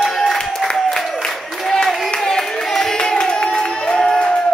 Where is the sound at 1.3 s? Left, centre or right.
Centre.